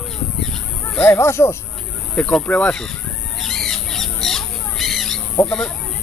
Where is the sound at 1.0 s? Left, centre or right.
Left.